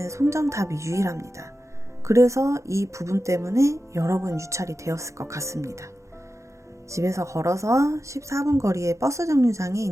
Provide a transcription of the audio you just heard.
송전탑이 유일합니다. 그래서 이 부분 때문에 여러 번 유찰이 되었을 것 같습니다. 집에서 걸어서 14분 거리에 버스 정류장이